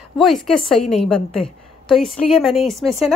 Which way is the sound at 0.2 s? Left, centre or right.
Centre.